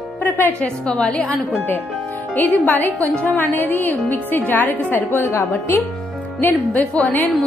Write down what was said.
Prepare చేసుకోవాలి అనుకుంటే. ఇది మరి కొంచెం అనేది మిక్సీ జారికి సరిపోదు కాబట్టి నేను.